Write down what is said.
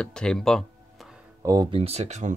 September, I will have been 6 months.